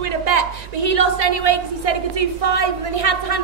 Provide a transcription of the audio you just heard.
Win a bet, but he lost anyway because he said he could do 5, and then he had to hand